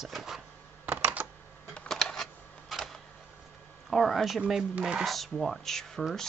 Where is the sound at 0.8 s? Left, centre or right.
Right.